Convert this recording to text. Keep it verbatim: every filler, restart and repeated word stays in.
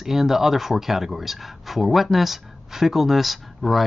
in the other four categories for wetness, fickleness, variety.